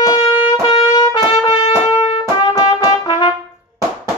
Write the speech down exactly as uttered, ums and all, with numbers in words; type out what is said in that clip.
(no speech)